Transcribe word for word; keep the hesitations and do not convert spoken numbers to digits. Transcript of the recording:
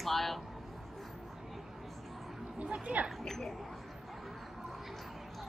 Smile. He's like, yeah.